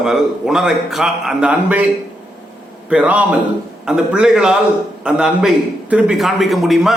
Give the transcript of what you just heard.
உணர அந்த அன்பை பெறாமல் அந்த பிள்ளைகளால் அந்த அன்பை திருப்பி காண்பிக்க முடியுமா?